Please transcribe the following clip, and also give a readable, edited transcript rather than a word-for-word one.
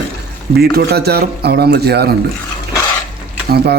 Beetroot അച്ചാറും അവിടെ നമ്മൾ ചെയ്യാറുണ്ട്. അപ്പോൾ.